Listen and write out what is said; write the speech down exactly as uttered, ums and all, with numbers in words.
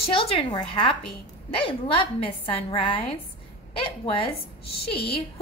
Children were happy. They loved Miss Sunrise. It was she.